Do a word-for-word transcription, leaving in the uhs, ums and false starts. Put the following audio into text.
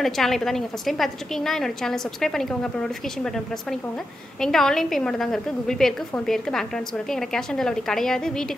என்னோட சேனல் இப்போ தான் நீங்கள் ஃபஸ்ட் டைம் பார்த்துட்டு இருக்கீங்கன்னா என்னோட சேனலை சப்ஸ்கிரைப் பண்ணிக்கோங்க. அப்புறம் notification button press பண்ணிக்கோங்க. எங்கிட்ட ஆன்லைன் பேமெண்ட் தாங்க இருக்குது. கூகுள் பே இருக்குது, ஃபோன் பே இருக்குது, பேங்க் ட்ரான்ஸ்ஃபர் இருக்குது. எங்கிட்ட cash on delivery கிடையாது. வீட்டுக்கு.